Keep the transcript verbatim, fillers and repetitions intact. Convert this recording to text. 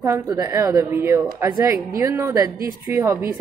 Come to the end of the video. Isaac, do you know that these three hobbies?